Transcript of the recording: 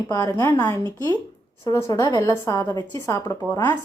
பாருங்கள், நான் இன்றைக்கி சுட சுட வெள்ளை சாதம் வச்சு சாப்பிட போகிறேன்.